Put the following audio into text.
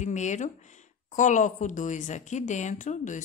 Primeiro, coloco 2 aqui dentro, 2